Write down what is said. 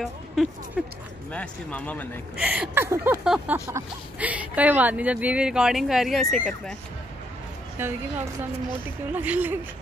मैं इसके मामा बनना एक। कोई बात नहीं, जब बीवी रिकॉर्डिंग कर रही है ऐसे करते हैं। जब कि आपके सामने मोटी क्यों लगने लगी?